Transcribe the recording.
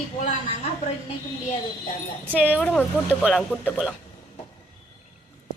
போலான்னாங்க, அப்புறம் இன்னைக்கு முடியாதுன்ட்டாங்க. சரி விடுங்க, கூட்டு போகலாம், கூட்டு போகலாம்.